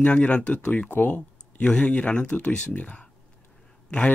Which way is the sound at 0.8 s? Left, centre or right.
Left.